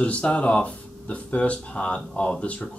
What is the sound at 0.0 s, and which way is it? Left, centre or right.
Speech, centre.